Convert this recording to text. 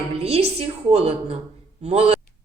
В лісі холодно.